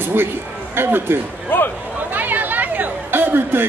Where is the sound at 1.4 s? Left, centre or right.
Left.